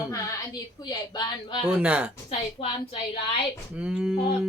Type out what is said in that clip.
หาอดีตผู้ใหญ่บ้านว่า พูดน่ะ ใส่ความใส่ร้าย อืม พ่อ